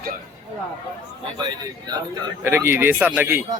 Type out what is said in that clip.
এটা কি রেসার নাকি?